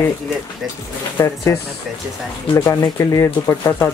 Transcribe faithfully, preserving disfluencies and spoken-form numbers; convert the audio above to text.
के लिए पैचेस लगाने के लिए साथ में पैचेस पैचेस आएंगे। लगाने के लिए दुपट्टा साथ।